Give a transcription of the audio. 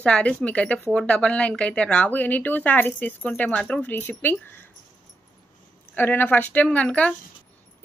శారీస్ మీకైతే 499కి అయితే రావు. Any two saris తీసుకుంటే మాత్రం ఫ్రీ షిప్పింగ్. ఎవరైనా ఫస్ట్ టైం కనుక.